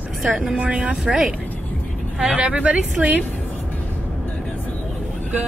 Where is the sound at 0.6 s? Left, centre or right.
Right.